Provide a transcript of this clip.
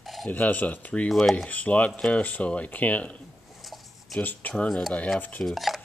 It has a three-way slot there, so I can't just turn it. I have to